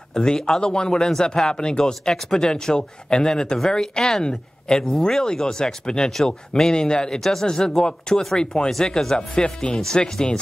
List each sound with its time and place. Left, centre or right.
0.1 s speech: centre
7.2 s speech: centre
9.3 s speech: left